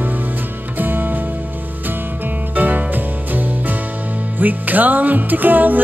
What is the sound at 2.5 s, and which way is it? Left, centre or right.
Music, right.